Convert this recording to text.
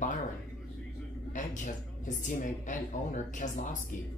Byron and his teammate and owner Keselowski.